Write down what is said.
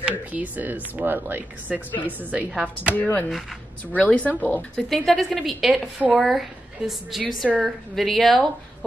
Few pieces, what, like 6 pieces that you have to do, and it's really simple. So I think that is going to be it for this juicer video.